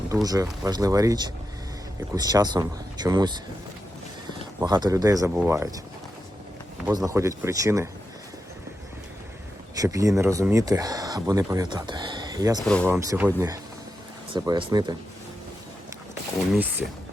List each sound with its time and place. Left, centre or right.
0.1 s speech: centre
6.8 s speech: centre
9.7 s speech: centre
12.5 s speech: centre
12.9 s speech: centre